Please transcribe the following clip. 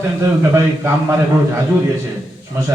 એમ થયું કે ભાઈ, કામ મારે બહુ ઝાઝુ રહે છે સ્મશાન.